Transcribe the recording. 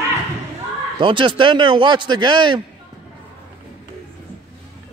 Don't just stand there and watch the game.